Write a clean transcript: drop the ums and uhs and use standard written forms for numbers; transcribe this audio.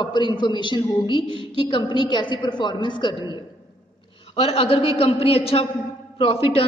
Proper information होगी कि company कैसी परफॉर्मेंस कर रही है। और अगर कोई कंपनी अच्छा प्रॉफिट।